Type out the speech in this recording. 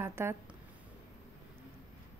राहतात.